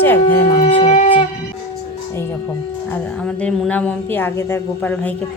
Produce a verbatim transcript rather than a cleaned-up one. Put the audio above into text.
একধারে মাংস হচ্ছে, এইরকম। আর আমাদের মুনা মম্পি আগে তার গোপাল ভাইকে।